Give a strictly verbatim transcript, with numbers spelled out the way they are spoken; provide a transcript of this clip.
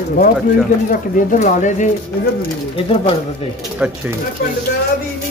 बहुत पीढ़ी गली तक इधर ला ले थे, इधर पंडित थे। अच्छा जी।